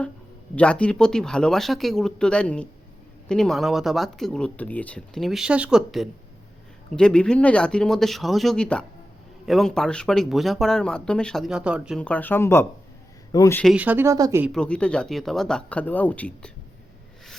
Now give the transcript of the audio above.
জাতির প্রতি ভালোবাসাকে গুরুত্ব দেননি, তিনি মানবতাবাদকে গুরুত্ব দিয়েছেন। তিনি বিশ্বাস করতেন যে বিভিন্ন জাতির মধ্যে সহযোগিতা এবং পারস্পরিক বোঝাপড়ার মাধ্যমে স্বাধীনতা অর্জন করা সম্ভব এবং সেই স্বাধীনতাকেই প্রকৃত জাতীয়তাবাদ আখ্যা দেওয়া উচিত।